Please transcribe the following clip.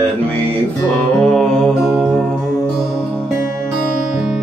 Let me fall.